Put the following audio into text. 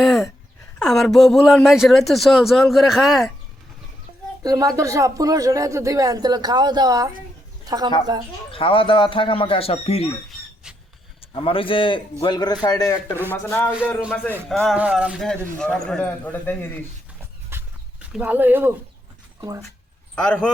হ্যাঁ, আমার বউ বুলান মানুষের বাড়িতে চল চল করে খায়। তাহলে মাত্র সব 1500 টাকা তো দিবেন, তাহলে খাওয়া দাওয়া থাকা মাকা? খাওয়া দাওয়া থাকা মাকা সব ফ্রি। আমার ওই যে গোয়ালঘরের সাইডে একটা রুম আছে না, ওই যে রুম আছে। হ্যাঁ হ্যাঁ, আমি দেখাই দিব। ওটা দেখিয়ে দিস. ভালো হইব আমার। আর।